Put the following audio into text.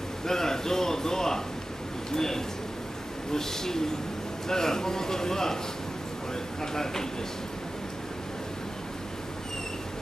だから浄土はですね、仏心。だからこの時はこれ形です。